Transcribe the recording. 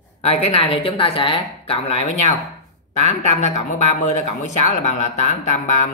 Rồi cái này thì chúng ta sẽ cộng lại với nhau. 800 ta cộng với 30 ta cộng với 6 là bằng là 830.